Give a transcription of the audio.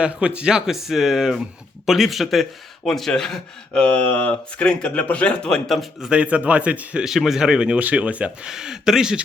Хоч якось поліпшити. Он ще скринька для пожертвувань, там, здається, 20 чимось гривень лишилося. Трішечки.